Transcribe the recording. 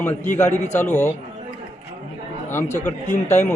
आम्हाला ती गाडी बी चालू हो. आमच्याकडे 3 टाईम.